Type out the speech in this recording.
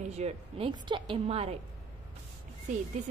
Measured. Next, MRI. See, this